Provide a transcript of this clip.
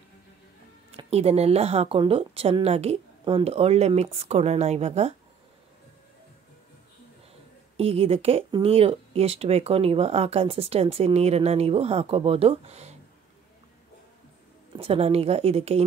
ಇದನ್ನೆಲ್ಲ ಹಾಕ್ಕೊಂಡು ಚೆನ್ನಾಗಿ ಒಂದು ಒಳ್ಳೆ ಮಿಕ್ಸ್ ಕೊಡೋಣ ಇವಾಗ. ಈಗ ಇದಕ್ಕೆ ನೀರು ಎಷ್ಟು ಬೇಕೋ ನೀವು ಆ ಕನ್ಸಿಸ್ಟೆನ್ಸಿ ನೀರನ್ನು ನೀವು ಹಾಕೋಬೋದು. ಸೊ ನಾನೀಗ ಇದಕ್ಕೆ